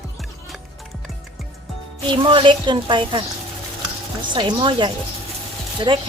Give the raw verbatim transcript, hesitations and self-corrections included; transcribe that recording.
ตีหม้อเล็กเกินไปค่ะ ใส่หม้อใหญ่ จะได้